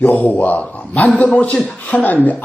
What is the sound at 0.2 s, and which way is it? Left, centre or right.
Speech, left.